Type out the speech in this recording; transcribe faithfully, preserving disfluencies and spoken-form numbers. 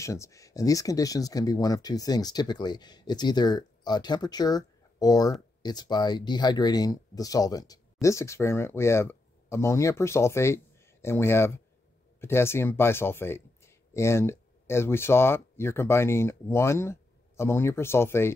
And these conditions can be one of two things typically. It's either a temperature or it's by dehydrating the solvent. In this experiment, we have ammonia persulfate and we have potassium bisulfate. And as we saw, you're combining one ammonia persulfate.